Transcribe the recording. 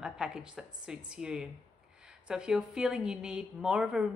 A package that suits you. So if you're feeling you need more of a